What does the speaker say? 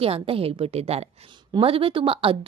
ಅಂತ ಹೇಳ್ಬಿಟ್ಟಿದ್ದಾರೆ. ಮದುವೆ ತುಂಬ.